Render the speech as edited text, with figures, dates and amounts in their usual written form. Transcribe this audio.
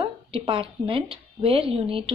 department where you need to